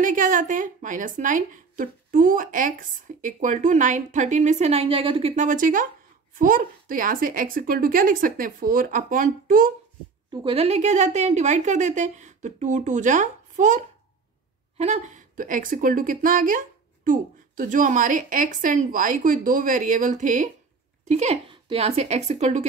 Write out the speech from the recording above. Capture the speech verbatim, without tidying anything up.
लेके आ जाते हैं माइनस नाइन, तो two x equal to nine, thirteen में से नाइन जाएगा तो कितना बचेगा फोर। तो यहाँ से x equal to क्या लिख सकते हैं, four upon two, to को इधर लेके आ जाते हैं, डिवाइड कर देते हैं, तो टू टू जा फोर, है ना। तो x equal to कितना आ गया, टू। तो जो हमारे x and Y कोई दो वेरिएबल थे, ठीक है, तो यहाँ से x equal to.